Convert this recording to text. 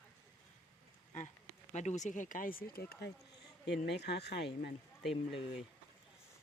อ่ะ มาดูสิใกล้ๆสิใกล้ๆ เห็นไหมคะไข่มันเต็มเลย